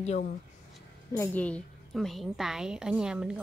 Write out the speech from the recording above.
Dùng là gì, nhưng mà hiện tại ở nhà mình.